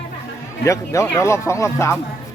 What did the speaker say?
เดี๋ยวรอบสองรอบสาม